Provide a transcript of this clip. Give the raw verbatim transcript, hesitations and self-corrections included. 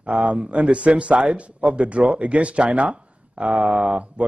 Um, on the same side of the draw against China. Uh, but